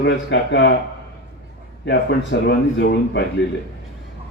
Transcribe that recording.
काका हे आपण सर्वांनी जवळून पाहिलेले.